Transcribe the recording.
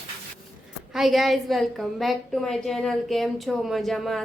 Hi guys, welcome back to my channel. કેમ છો? મજામાં?